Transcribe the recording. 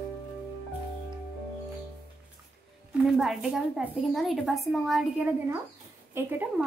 මේ බර ටික අපි පැත්තකින් දාලා ඊට පස්සේ මම ඔයාලට කියලා දෙනවා ඒකට.